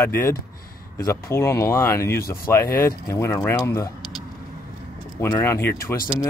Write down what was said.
I did is I pulled on the line and used the flathead and went around here twisting.